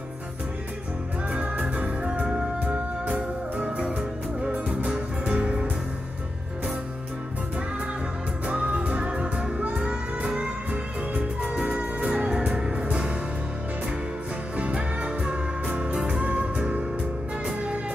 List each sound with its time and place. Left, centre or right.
1.3 s music: right
2.7 s music: right
8.5 s music: right
12.3 s music: centre
14.6 s music: right